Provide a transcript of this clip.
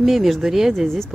Междурядье здесь.